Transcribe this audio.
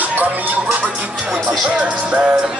Cry me a river, give you a tissue. It's bad.